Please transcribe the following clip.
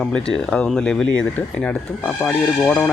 Complete അതൊന്ന് level ചെയ്തിട്ട് ഇനി അടുത്തും ആ പാടി ഒരു ഗോഡൗൺ.